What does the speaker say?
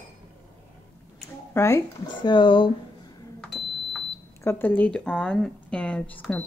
Right, so got the lid on and just gonna